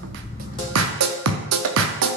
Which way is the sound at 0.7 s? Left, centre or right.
Right.